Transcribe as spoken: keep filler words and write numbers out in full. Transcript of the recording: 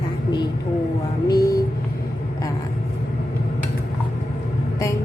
มีถั่วมี แตง